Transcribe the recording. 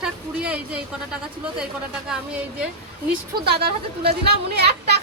কুড়িয়ে এই যে এই কটা টাকা ছিল, তো এই কটা টাকা আমি এই যে নিষ্ঠুর দাদার হাতে তুলে দিলাম। উনি এক টাকা।